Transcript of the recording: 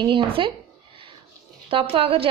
यहाँ से। तो आपको अगर